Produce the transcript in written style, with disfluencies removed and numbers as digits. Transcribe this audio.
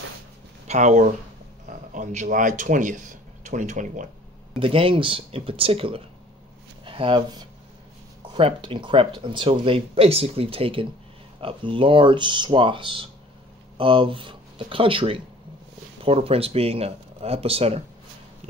power on July 20th, 2021. The gangs in particular have crept and crept until they've basically taken up large swaths of the country, Port-au-Prince being an epicenter.